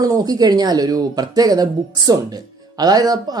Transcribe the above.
നോക്കിക്കഴിഞ്ഞാൽ ഒരു പ്രത്യേകത ബുക്സ് ഉണ്ട്. അതായത്.